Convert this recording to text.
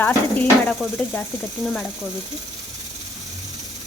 ಜಾಸ್ತಿ ತಿಳಿ ಮಾಡೋಕೆ ಹೋಗ್ಬಿಟ್ರಿ, ಜಾಸ್ತಿ ಗಟ್ಟಿನೂ ಮಾಡೋಕೆ ಹೋಗ್ಬಿಟ್ರಿ.